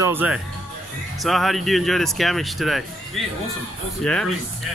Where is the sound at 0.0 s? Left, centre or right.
Centre.